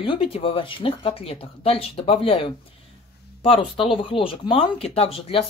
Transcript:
Любите в овощных котлетах. Дальше добавляю пару столовых ложек манки, также для